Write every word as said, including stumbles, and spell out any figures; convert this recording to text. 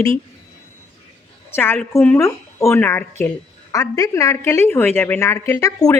চাল কুমড়ো ও নারকেল, অর্ধেক নারকেলেই হয়ে যাবে, নারকেলটা কুড়ে।